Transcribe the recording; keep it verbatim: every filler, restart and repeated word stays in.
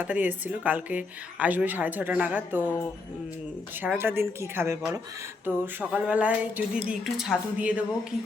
তাড়াতাড়ি এসেছিলো, কালকে আসবে সাড়ে ছটা নাগাদ। তো সারাটা দিন কি খাবে বলো? তো সকালবেলায় যদি দিই একটু ছাতু দিয়ে দেবো কি।